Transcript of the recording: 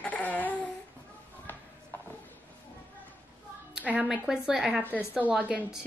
I have my Quizlet. I have to still log into